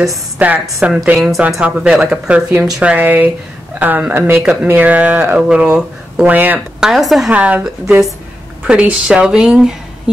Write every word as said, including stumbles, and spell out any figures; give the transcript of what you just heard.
Just stacked some things on top of it, like a perfume tray, um, a makeup mirror, a little lamp. I also have this pretty shelving.